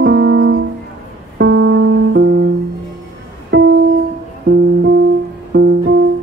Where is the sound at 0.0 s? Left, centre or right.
Right.